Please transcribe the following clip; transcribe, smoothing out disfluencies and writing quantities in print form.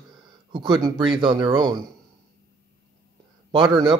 who couldn't breathe on their own. Modern